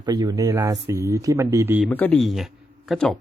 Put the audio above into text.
ไปอยู่ในราศีที่มันดีๆ มันก็ดีไงก็จบ